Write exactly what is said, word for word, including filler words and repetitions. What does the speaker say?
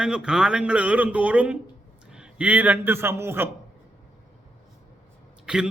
കാലങ്ങൾ ഏറും തോറും ഈ രണ്ട് സമൂഹം. ഹിന്ദു.